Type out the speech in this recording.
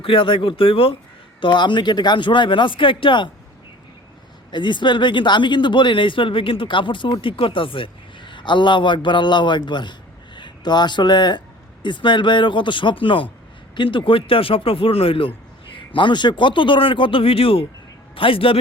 শুক্রিয়া আদায় করতে হইব। তো আপনি কি একটা গান শোনাইবেন আজকে একটা? এই যে ইসমাইল ভাই কিন্তু, আমি কিন্তু বলি না, ইসমাইল ভাই কিন্তু কাপড় চোপড় ঠিক করতেছে। আল্লাহ আকবার, আল্লাহ আকবার। তো আসলে ইসমাইল ভাইয়েরও কত স্বপ্ন, কিন্তু কইতে আর স্বপ্ন পূরণ হইল। মানুষের কত ধরনের কত ভিডিও ফাইজলামি।